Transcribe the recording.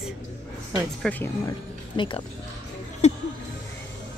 Oh, it's perfume or makeup.